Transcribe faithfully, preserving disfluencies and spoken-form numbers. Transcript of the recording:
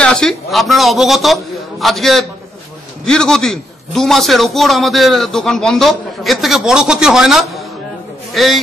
আসি, আপনারা অবগত, আজকে দীর্ঘদিন দু মাসের ওপর আমাদের দোকান বন্ধ। এর থেকে বড় ক্ষতি হয় না। এই।